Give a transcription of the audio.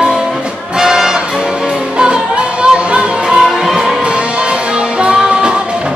Well, there ain't nobody, there ain't nobody.